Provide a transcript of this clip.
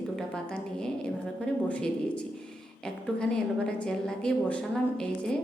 দুটা পাতা নিয়ে এভাবে করে বসিয়ে দিয়েছি। একটুখানি aloe vera gel লাগিয়ে বসালাম। এই যে।